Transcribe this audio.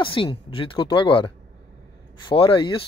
Assim, do jeito que eu tô agora. Fora isso,